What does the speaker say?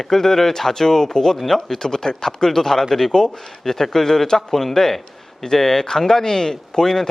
댓글들을 자주 보거든요. 유튜브 답글도 달아드리고 이제 댓글들을 쫙 보는데, 이제 간간히 보이는